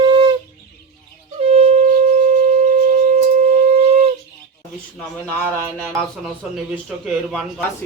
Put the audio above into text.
বিষ্ণবে নারায়ণ আসন সন্নিবিষ্ট কেরবান।